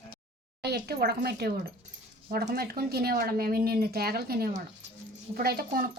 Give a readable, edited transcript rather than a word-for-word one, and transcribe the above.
ఎట్టి ఉడకమెట్టేవాడు. ఉడకమెట్టుకుని తినేవాళ్ళం మేము. ఇన్ని ఇన్ని తేగలు తినేవాళ్ళం. ఇప్పుడైతే.